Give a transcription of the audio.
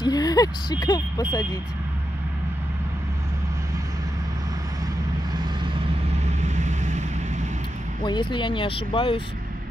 Ящиков посадить. Ой, если я не ошибаюсь,